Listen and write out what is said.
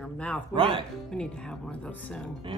Your mouth. Right. We need to have one of those soon.